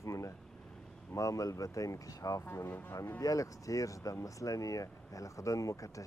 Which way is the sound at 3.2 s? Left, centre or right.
Left.